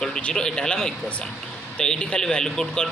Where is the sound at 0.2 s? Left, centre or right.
Centre.